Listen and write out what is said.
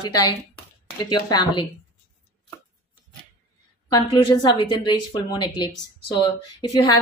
Time with your family. Conclusions are within reach, full moon eclipse. So if you have